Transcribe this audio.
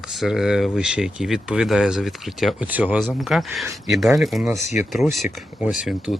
Вище, який відповідає за відкриття оцього замка. І далі у нас є тросик, ось він тут.